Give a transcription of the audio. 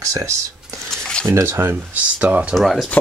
Access. Windows Home Starter. Right, let's pop